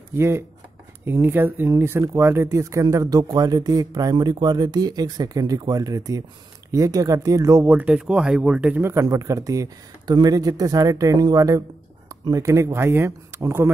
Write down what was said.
ये ignition coil रहती है, इसके अंदर दो कॉइल रहती है, एक प्राइमरी कॉइल रहती है, एक सेकेंडरी कॉइल रहती है। ये क्या करती है, लो वोल्टेज को हाई वोल्टेज में कन्वर्ट करती है। तो मेरे जितने सारे ट्रेनिंग वाले मैकेनिक भाई हैं उनको मैं